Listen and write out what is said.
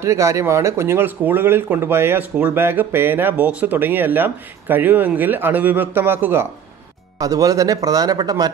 മറ്റൊരു കാര്യമാണ് കുഞ്ഞുങ്ങൾ സ്കൂളുകളിൽ കൊണ്ടുപോയ സ്കൂൾ ബാഗ്, പേന, ബോക്സ് തുടങ്ങിയെല്ലാം കഴിയുമെങ്കിൽ അണുവിമുക്തമാക്കുക. അതുപോലെ തന്നെ പ്രധാനപ്പെട്ട.